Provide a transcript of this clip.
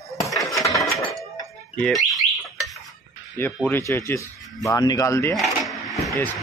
ये पूरी चेचिस बाहर निकाल दिया। इस।